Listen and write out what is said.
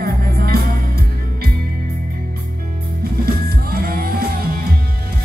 นะจ๊ะ